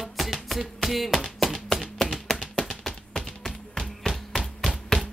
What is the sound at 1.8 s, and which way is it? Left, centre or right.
Music, centre.